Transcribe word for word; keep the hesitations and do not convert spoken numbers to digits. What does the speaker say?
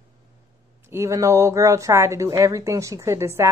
Even though old girl tried to do everything she could to